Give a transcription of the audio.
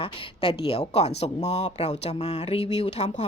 แต่เดี๋ยวก่อนส่งมอบเราจะมารีวิวทำความ